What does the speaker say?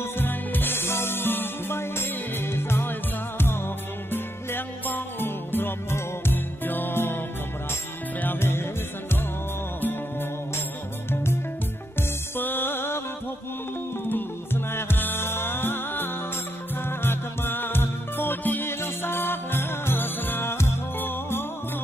ស្រីកុំបីសោយសោកលៀងបងទ្របមកយកសម្រាប់ព្រះវេស្សន្តរពើមភពស្នេហាអាត្មាបូជានឹងសាសនាធម៌។